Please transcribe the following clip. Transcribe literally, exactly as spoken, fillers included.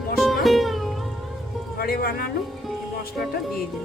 মশলা ঘরে বানানো মশলাটা দিয়ে দিলাম।